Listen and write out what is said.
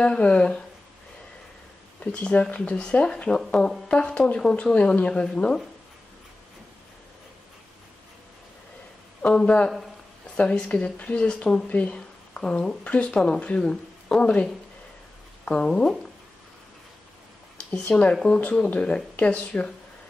Petits arcs de cercle en partant du contour et en y revenant. En bas, ça risque d'être plus estompé qu'en haut, plus ombré qu'en haut. Ici, on a le contour de la cassure.